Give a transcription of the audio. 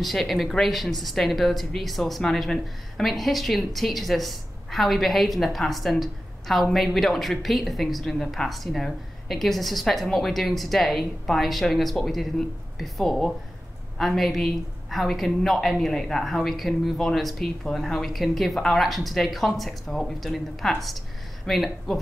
Immigration, sustainability, resource management. I mean, history teaches us how we behaved in the past and how maybe we don't want to repeat the things we did in the past, you know. It gives us respect on what we're doing today by showing us what we did before, and maybe how we can not emulate that, how we can move on as people, and how we can give our action today context for what we've done in the past. I mean,